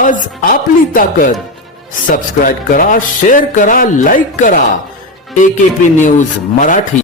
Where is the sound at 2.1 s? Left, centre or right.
Left.